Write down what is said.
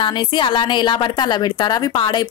అనేసి అలానే ఎలా పడితే అలా పెడతారు, అవి పాడైపోతాయి.